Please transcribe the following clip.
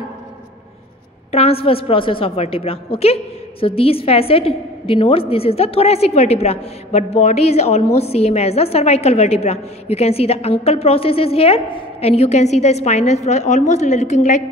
Transverse process of vertebra. Okay, so these facet denotes this is the thoracic vertebra, but body is almost same as the cervical vertebra. You can see the uncal process is here, and you can see the spinous almost looking like